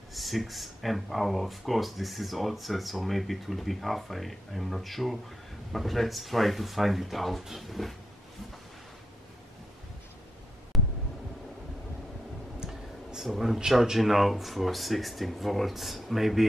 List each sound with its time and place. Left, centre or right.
0.1 s speech: centre
10.7 s a sound: centre
13.1 s a man's voice: centre